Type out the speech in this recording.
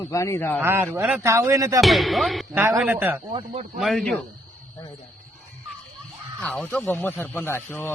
પાણી થાવ. હારું, અરે થાવું એ નતા ભાઈ હો, થાવું એ નતા. ઓટ બોટ કોઈ મળજો. આવો તો ગમો સરપંચ રાખ્યો.